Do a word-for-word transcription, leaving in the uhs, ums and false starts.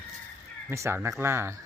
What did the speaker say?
แม่สาวนักล่า